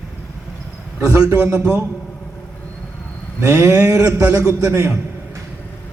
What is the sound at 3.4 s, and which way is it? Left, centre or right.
A man's voice, right.